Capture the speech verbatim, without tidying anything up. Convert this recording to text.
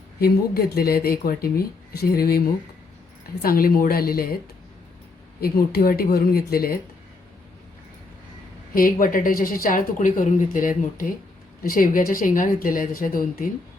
हे मूग घेतलेले आहेत एक वाटी मी, असे हिरवे मूग, हे चांगले मोड आलेले आहेत. एक मोठी वाटी भरून घेतलेले आहेत. हे एक बटाट्याचे असे चार तुकडे करून घेतलेले आहेत मोठे. शेवग्याच्या शेंगा घेतलेल्या आहेत अशा दोन तीन.